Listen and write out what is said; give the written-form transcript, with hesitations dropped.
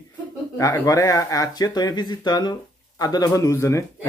Agora é a tia Tonha visitando a dona Vanusa, né?